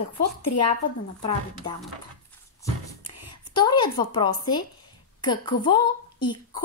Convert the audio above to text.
Какво трябва да направи дамата? Вторият въпрос е какво и